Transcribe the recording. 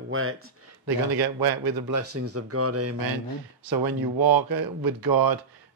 Wet. They're going to get wet with the blessings of God. Amen. Amen. So when you walk with God,